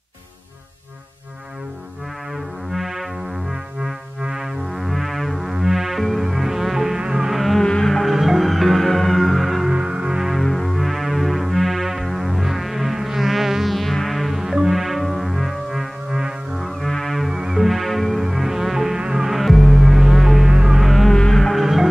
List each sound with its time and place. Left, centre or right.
2.7 s music: centre
7.6 s music: centre
9.8 s music: centre
10.4 s music: centre
16.6 s music: centre
17.3 s music: centre